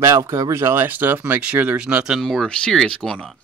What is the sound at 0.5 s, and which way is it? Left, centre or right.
Speech, right.